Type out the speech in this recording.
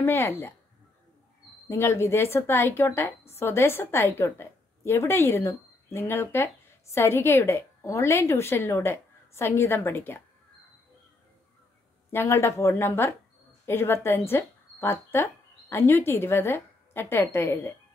അല്ല. നിങ്ങൾ വിദേശത്തായിക്കോട്ടെ സ്വദേശത്തായിക്കോട്ടെ എവിടെയിരുന്നും നിങ്ങൾക്ക് സരിഗയുടെ ഓൺലൈൻ ട്യൂഷനിലൂടെ സംഗീതം പഠിക്കാം. ഞങ്ങളുടെ ഫോൺ നമ്പർ 75 10 520 887.